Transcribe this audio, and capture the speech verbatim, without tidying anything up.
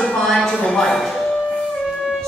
To the light.